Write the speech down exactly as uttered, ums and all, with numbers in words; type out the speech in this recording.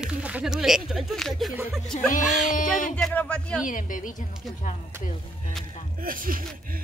Eh. Yo sentía que lo pateó. Miren, bebichos, no escucharon los pedos en esta ventana.